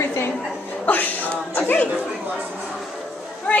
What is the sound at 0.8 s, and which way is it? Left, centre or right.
A woman's voice, left.